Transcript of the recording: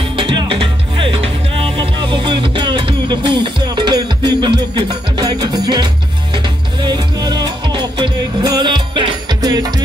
Yeah, hey, now my mama went down to the food stamp place, people looking, I like a shrimp. And they cut her off and they cut her back. And they